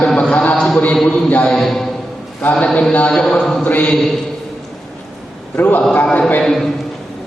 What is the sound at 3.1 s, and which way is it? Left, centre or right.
Speech, centre.